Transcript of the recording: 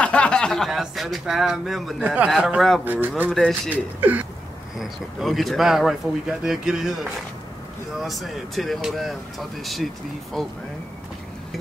Now certified member now, not a rebel. Remember that shit. Don't get your mind right before we got there. Get in here. You know what I'm saying? Tear that hoe down. Talk that shit to these folk, man.